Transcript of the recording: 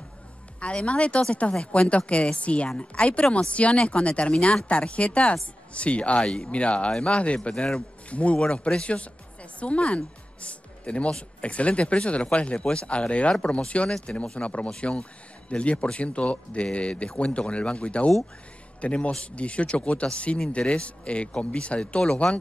Además de todos estos descuentos que decían, ¿hay promociones con determinadas tarjetas? Sí, hay. Mira, además de tener muy buenos precios... ¿Se suman? Tenemos excelentes precios de los cuales le puedes agregar promociones. Tenemos una promoción del 10% de descuento con el Banco Itaú. Tenemos 18 cuotas sin interés con Visa de todos los bancos.